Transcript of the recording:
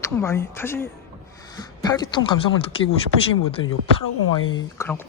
통 많이 타시 8기통 감성을 느끼고 싶으신 분들은 요 850i 그랑.